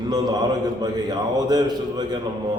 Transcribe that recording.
ಇನ್ನೊಂದು ಆರೋಗ್ಯದ ಬಗ್ಗೆ, ಯಾವುದೇ ವಿಷಯದ ಬಗ್ಗೆ ನಮ್ಮ.